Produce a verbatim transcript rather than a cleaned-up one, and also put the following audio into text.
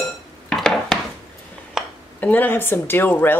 And then I have some dill relish.